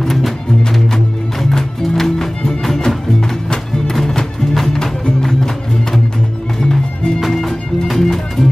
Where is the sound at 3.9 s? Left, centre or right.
Centre.